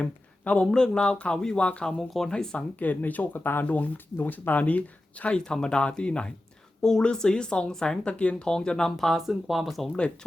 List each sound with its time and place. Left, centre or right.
0.0 s speech: left
2.0 s speech: centre
2.3 s speech: centre
2.7 s speech: left
3.4 s speech: left
3.7 s speech: left
5.2 s speech: left
9.0 s speech: centre